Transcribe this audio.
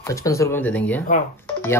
5500 रुपये में दे देंगे। हाँ। ये।